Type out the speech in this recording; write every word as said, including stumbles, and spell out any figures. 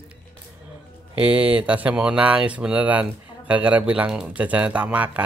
Eh, Tasya mau nangis beneran gara-gara bilang jajannya tak makan.